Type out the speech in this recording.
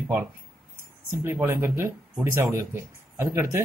சிம்லிபால் எங்கே இருக்குது? ஒடிசாவில் இருக்குது. அதுக்கடுத்து.